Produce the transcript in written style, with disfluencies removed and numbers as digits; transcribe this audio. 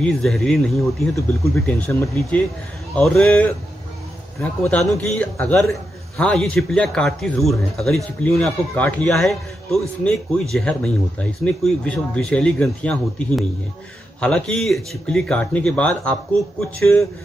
जहरीली नहीं होती हैं, तो बिल्कुल भी टेंशन मत लीजिए। और मैं आपको बता दूं कि अगर हाँ ये छिपकलियाँ काटती ज़रूर हैं, अगर ये छिपकलियों ने आपको काट लिया है तो इसमें कोई जहर नहीं होता है, इसमें कोई विषैली ग्रंथियाँ होती ही नहीं है। हालांकि छिपकली काटने के बाद आपको कुछ